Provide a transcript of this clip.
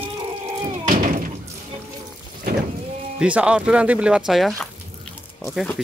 Ya. Bisa order nanti lewat saya. Oke.